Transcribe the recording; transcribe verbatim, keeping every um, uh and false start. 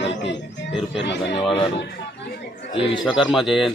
అందరికీ పేరు పేరున ధన్యవాదాలు. ఈ విశ్వకర్మ జయంతి.